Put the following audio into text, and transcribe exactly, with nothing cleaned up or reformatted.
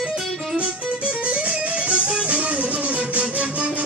(no speech)